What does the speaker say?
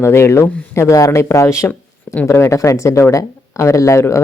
ഉള്ളൂ. അത് കാരണം ഇപ്രാവശ്യം പ്രവേട്ട ഫ്രണ്ട്സിന്റെ കൂടെ അവരെല്ലാവരും.